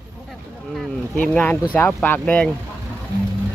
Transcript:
ทีมงานผู้สาวปากแดง